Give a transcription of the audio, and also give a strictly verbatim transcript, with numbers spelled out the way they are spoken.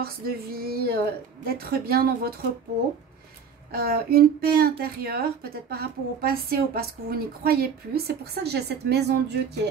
Force de vie, euh, d'être bien dans votre peau. Euh, une paix intérieure, peut-être par rapport au passé ou parce que vous n'y croyez plus. C'est pour ça que j'ai cette maison Dieu qui est